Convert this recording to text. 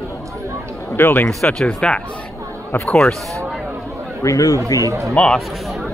Buildings such as that. Of course, remove the mosques.